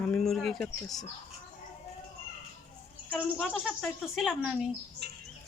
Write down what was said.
আমি মুরগি কাটতেছে। কারণ গত সপ্তাহে তো ছিলাম না আমি।